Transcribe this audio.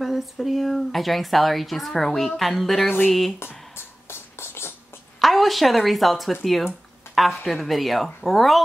By this video. I drank celery juice for a week and literally I will share the results with you after the video. Roll.